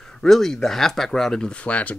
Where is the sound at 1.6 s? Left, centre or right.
Left.